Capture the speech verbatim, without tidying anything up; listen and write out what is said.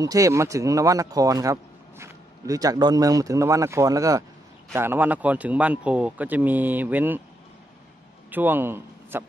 รุงเทพมาถึงนวนครครับ หรือจากดอนเมืองมาถึงนวนคร แล้วก็จากนวนครถึงบ้านโพก็จะมีเว้น ช่วงสัป